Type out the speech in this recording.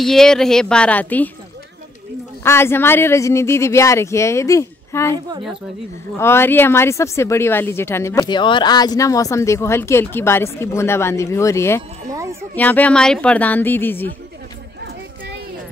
ये रहे बाराती। आज हमारी रजनी दीदी भी आ रखी है दी हाय। और ये हमारी सबसे बड़ी वाली जेठानी। और आज ना मौसम देखो, हल्की हल्की बारिश की बूंदाबांदी भी हो रही है। यहाँ पे हमारी प्रधान दीदी जी।